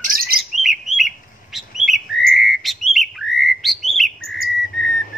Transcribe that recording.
(no speech)